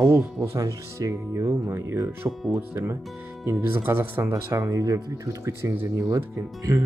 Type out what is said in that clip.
Ауыл Лос-Анджелестегі, ё-моё, шок болып отырсыздар ма? Енді біздің Қазақстанда шағын үйлерді бүйтіп өтіп кетсеңіздер, не болады екен?